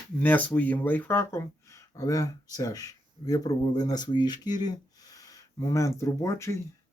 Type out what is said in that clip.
Не своїм лайфхаком, але все ж випробували на своїй шкірі. Момент робочий.